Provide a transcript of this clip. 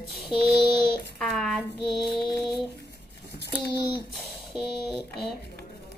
पीछे, आगे, पीछे।